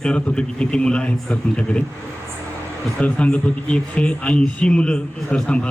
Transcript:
विचारत होतो की किती मुलं आहेत सर तुमच्याकडे, तर सर सांगत होते की 180 मुलं सर सांभाळ.